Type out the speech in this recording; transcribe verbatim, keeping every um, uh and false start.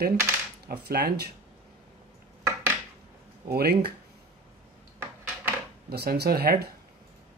In a flange, O-ring, the sensor head.